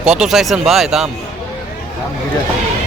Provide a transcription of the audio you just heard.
কত চাইছেন ভাই দাম?